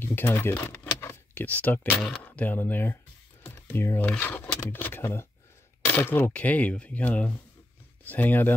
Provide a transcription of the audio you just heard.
You can kind of get stuck down in there. You're like, you just kind of, it's like a little cave. You kind of just hang out down.